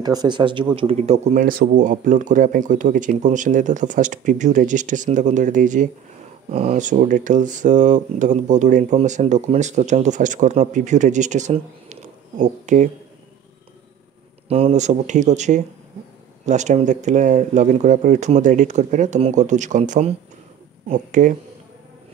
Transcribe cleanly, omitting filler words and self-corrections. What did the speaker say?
Interface ଆସିଯିବ, ଯେଉଁଠିକି document ସବୁ ଅପଲୋଡ଼ କରିବା ପାଇଁ କହିଥିବ, କିଛି ଇନଫର୍ମେସନ୍ ଦେଇଥିବ। ତ first preview registration ଦେଖନ୍ତୁ, ଏଠି ଦେଇଛି ସୋ ଡିଟେଲ୍ସ। ଦେଖନ୍ତୁ, ବହୁତ ଗୁଡ଼ିଏ ଇନଫର୍ମେସନ୍, ଡକୁମେଣ୍ଟସ୍। ତ ଚାଲନ୍ତୁ ଫାଷ୍ଟ କରିନେବା preview registration. Okay, ଦେଖନ୍ତୁ, ସବୁ ଠିକ୍ ଅଛି। ଲାଷ୍ଟ ଟାଇମ୍ ଦେଖିଥିଲେ ଲଗ୍ଇନ୍ କରିବା ପରେ ଏଠୁ ମଧ୍ୟ ଏଡ଼ିଟ୍ କରିପାରିବେ। ତ ମୁଁ କରିଦେଉଛି କନଫର୍ମ। ଓକେ।